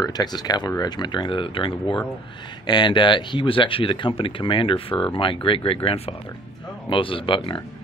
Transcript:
Texas Cavalry Regiment during the war, and he was actually the company commander for my great-great-grandfather, Moses Buckner.